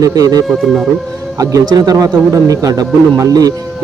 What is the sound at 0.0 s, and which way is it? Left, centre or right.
Speech, right.